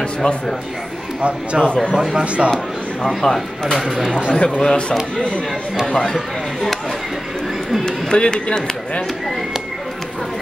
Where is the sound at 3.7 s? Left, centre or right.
Centre.